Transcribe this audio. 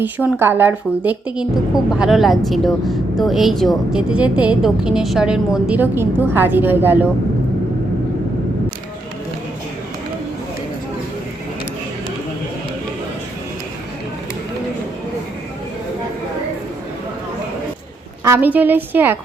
ভীষণ কালারফুল, দেখতে কিন্তু খুব ভালো লাগছিল। তো এই যে যেতে যেতে দক্ষিণেশ্বরের মন্দিরও কিন্তু হাজির হয়ে গেল। আমি চলে এসেছি এখন।